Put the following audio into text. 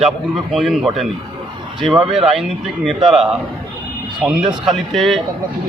যা পূর্বে কোনোদিন ঘটেনি। যেভাবে রাজনৈতিক নেতারা সন্দেশখালিতে।